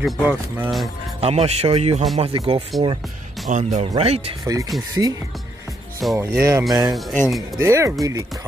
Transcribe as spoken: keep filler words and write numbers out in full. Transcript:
Bucks, man. I'm gonna show you how much they go for on the right so you can see. So yeah, man, and they're really